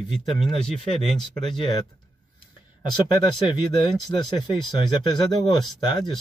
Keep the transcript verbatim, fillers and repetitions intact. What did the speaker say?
Vitaminas diferentes para a dieta. A sopa era servida antes das refeições e, apesar de eu gostar de